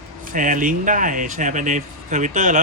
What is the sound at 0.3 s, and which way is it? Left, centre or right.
Speech, right.